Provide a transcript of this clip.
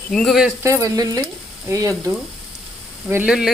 ఇంగు వేస్తే వెల్లుల్లి వేయొద్దు. వెల్లుల్లి.